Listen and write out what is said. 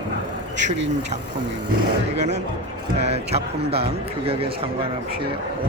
추린 작품입니다. 이거는 작품당 규격에 상관없이.